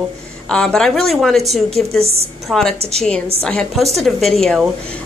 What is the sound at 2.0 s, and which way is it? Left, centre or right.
Speech, right.